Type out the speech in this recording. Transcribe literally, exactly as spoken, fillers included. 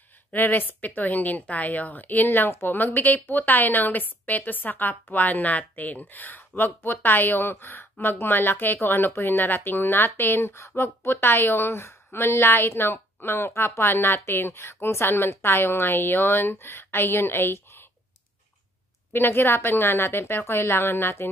Rerespetuhin din tayo. Yun lang po. Magbigay po tayo ng respeto sa kapwa natin. Huwag po tayong magmalaki kung ano po yung narating natin. Huwag po tayong manlait ng mga kapwa natin kung saan man tayo ngayon. Ayun ay pinaghirapan nga natin, pero kailangan natin.